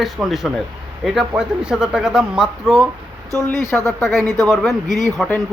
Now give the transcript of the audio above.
Fresh কন্ডিশনের। এটা 45,000 টাকা দাম, মাত্র 40,000 টাকায় নিতে পারবেন গিরি হট অ্যান্ড।